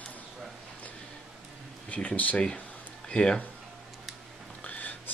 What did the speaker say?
If you can see here.